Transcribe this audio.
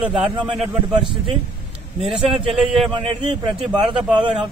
దారుణమైనటువంటి పరిస్థితి. నిరసన తెలియజేయమనేది ప్రతి భారత పౌరుని హక్కు.